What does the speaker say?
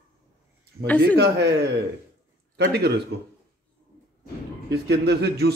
मजे का है। कट करो इसको, इसके अंदर से जूस।